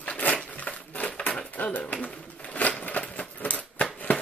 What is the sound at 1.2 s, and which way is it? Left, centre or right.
Dishes, left.